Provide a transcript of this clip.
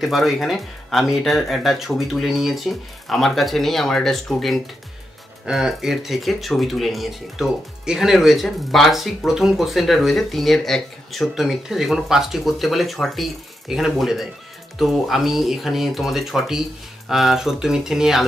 পারো এখানে আমি এটা একটা ছবি তুলে নিয়েছি, আমার কাছে নেই, আমার একটা স্টুডেন্ট এর থেকে ছবি তুলে নিয়েছি। তো এখানে রয়েছে বার্ষিক প্রথম কোশ্চেনটা রয়েছে 3-এর 1 সত্য মিথ্যে, যে কোনো 5টি করতে পারলে 6টি এখানে বলে দেয়। তো আমি এখানে তোমাদের 6টি সত্য মিথ্যে নিয়ে।